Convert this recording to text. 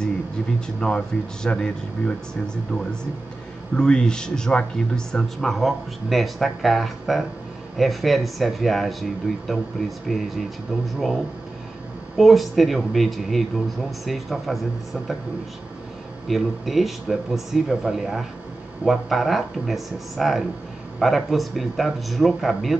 De 29 de janeiro de 1812, Luiz Joaquim dos Santos Marrocos, nesta carta, refere-se à viagem do então príncipe regente Dom João, posteriormente rei Dom João VI, à fazenda de Santa Cruz. Pelo texto, é possível avaliar o aparato necessário para possibilitar o deslocamento.